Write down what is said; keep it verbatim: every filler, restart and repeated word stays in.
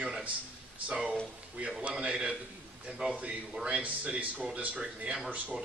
Units. So we have eliminated in both the Lorain City School District and the Amherst School.